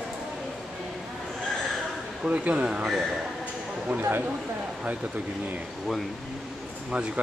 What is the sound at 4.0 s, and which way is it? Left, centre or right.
Speech, right.